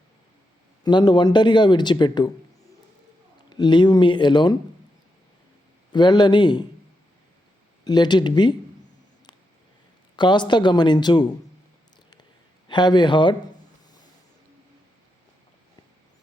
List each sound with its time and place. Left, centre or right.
0.9 s speech: centre
3.5 s speech: centre
5.9 s speech: centre
7.9 s speech: centre
10.2 s speech: centre
12.6 s speech: centre